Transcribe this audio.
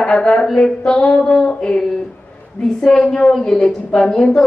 A darle todo el diseño y el equipamiento.